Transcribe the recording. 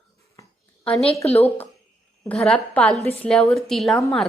अनेक लोक घरात पाल दिसल्यावर तिला मारतात.